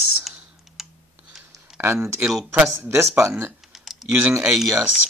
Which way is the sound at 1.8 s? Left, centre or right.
Right.